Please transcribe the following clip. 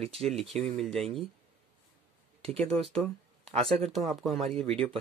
चीज़ें लिखी हुई मिल जाएंगी। ठीक है दोस्तों, आशा करता हूँ आपको हमारी ये वीडियो।